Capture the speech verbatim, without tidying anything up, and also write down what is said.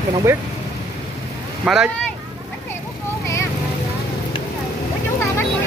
Mình không biết. Mà đây bánh xèo của cô nè. Của chú ba bánh.